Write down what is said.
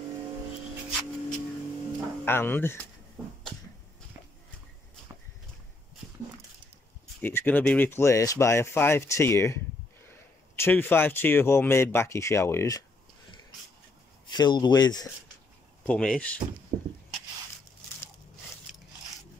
And it's going to be replaced by a 5-tier, 2 5-tier homemade bakki showers filled with pumice.